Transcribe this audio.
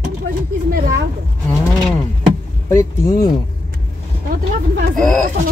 Foi junto com Esmeralda. Pretinho. Tava lavando vasilha.